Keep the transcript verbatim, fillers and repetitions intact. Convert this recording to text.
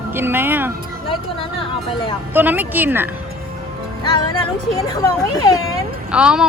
กินไหมอ่ะ แล้วตัวนั้นน่ะเอาไปแล้ว ตัวนั้นไม่กินอ่ะ อ่ะเออน่ะลูกชิ้นมองไม่เห็น อ๋อมอง